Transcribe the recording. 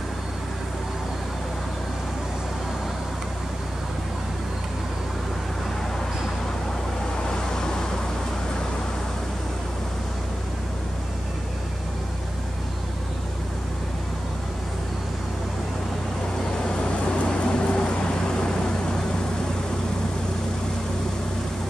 (no speech)